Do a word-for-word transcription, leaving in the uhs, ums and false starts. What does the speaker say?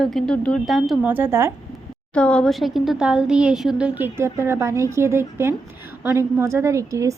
কিন্তু দুর্দান্ত মজাদার। তো অবশ্যই কিন্তু তাল দিয়ে সুন্দর কেকটি আপনারা বানিয়ে খেয়ে দেখবেন, অনেক মজাদার একটি রেসিপি।